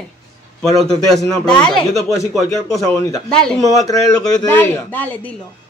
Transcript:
Pero te estoy haciendo una pregunta. Dale. Yo te puedo decir cualquier cosa bonita. Dale. Tú me vas a creer lo que yo te diga. Dale, dilo.